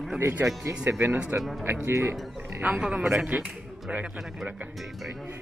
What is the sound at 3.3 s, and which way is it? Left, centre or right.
Speech, right.